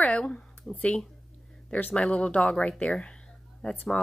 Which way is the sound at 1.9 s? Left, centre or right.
Centre.